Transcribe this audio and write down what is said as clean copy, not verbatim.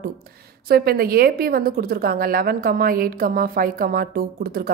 2. So இப்போ இந்த AB வந்து கொடுத்துருக்காங்க 11, 8, 5, 2 கொடுத்துருக்காங்க.